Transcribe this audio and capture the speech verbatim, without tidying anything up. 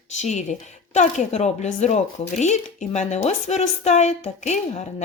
чилі. Так як роблю з року в рік, і в мене ось виростає такий гарненький.